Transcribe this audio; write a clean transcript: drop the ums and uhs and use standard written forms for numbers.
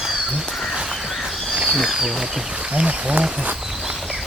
Ay, no foto.